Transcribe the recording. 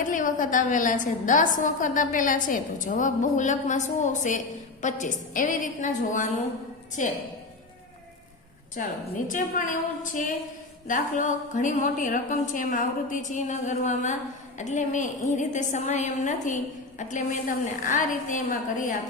કેટલી વખત આપેલા છે? 10 વખત આપેલા છે. તો જવાબ બહુલકમાં શું આવશે? 25. એવી રીતના જોવાનું છે. ચાલો, નીચે પણ એવું જ છે દાખલો. ઘણી મોટી રકમ છે, એમાં આવૃત્તિ ચિહ્ન કરવામાં, એટલે મેં એ રીતે સમાય એમ નથી, એટલે મેં તમને આ રીતે એમાં કરી આપી.